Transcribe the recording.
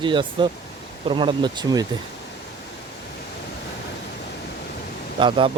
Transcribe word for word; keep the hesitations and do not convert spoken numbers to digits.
जास्त प्रमाणात मच्छी मिळते. तर आता आपण.